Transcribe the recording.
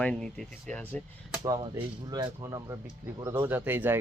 নিতে টিতে আসে। তো আমাদের এইগুলো এখন আমরা বিক্রি করে দেবো, যাতে এই জায়গা।